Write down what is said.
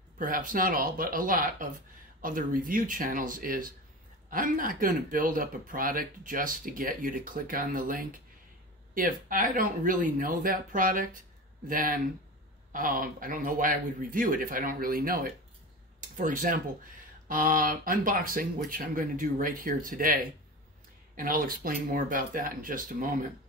perhaps not all, but a lot of other review channels is I'm not going to build up a product just to get you to click on the link. If I don't really know that product, then I don't know why I would review it if I don't really know it. For example, unboxing, which I'm going to do right here today, and I'll explain more about that in just a moment.